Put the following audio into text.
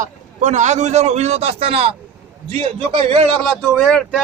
पण आग विझवत असताना जो काही वेळ लागला तो वेळ त्या.